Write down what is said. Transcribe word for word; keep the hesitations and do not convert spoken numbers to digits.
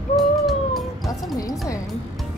That's amazing.